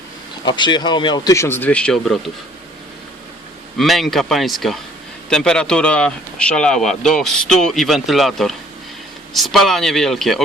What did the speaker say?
A przyjechało, miało 1200 obrotów. Męka pańska. Temperatura szalała do 100 i wentylator. Spalanie wielkie.